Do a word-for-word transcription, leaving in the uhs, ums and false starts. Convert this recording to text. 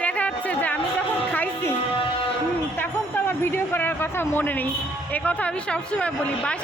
দেখা যাচ্ছে যে আমি যখন খাইছি হুম তখন তো আমার ভিডিও করার কথা মনে নেই। এ কথা আমি সবসময় বলি। বাসা।